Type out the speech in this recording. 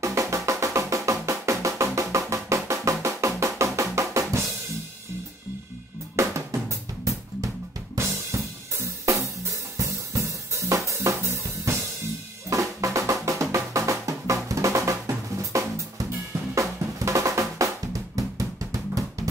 (no speech)